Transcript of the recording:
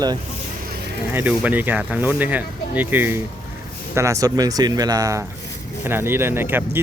เลย ให้ดูบรรยากาศทางนู้นนะฮะนี่คือ ตลาดสดเมืองซีนเวลา ขณะนี้เลยนะครับ